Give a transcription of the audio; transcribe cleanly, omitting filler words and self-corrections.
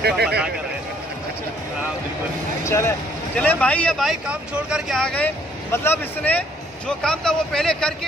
हम अदा कर रहे हैं। हाँ बिल्कुल। चले चले भाई, ये भाई काम छोड़ करके आ गए, मतलब इसने जो काम था वो पहले करके।